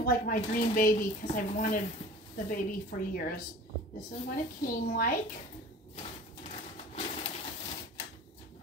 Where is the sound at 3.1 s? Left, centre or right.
Left.